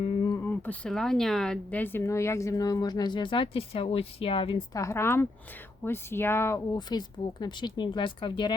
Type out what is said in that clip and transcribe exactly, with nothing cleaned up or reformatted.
Посилання, де зі мною, як зі мною можна зв'язатися. Ось я в Інстаграм, ось я у Фейсбук. Напишіть мені, будь ласка, в Директ.